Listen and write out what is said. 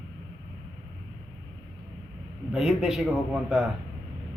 ಬಹಿರ್ದೇಶಕ್ಕೆ ಹೋಗುವಂಥ.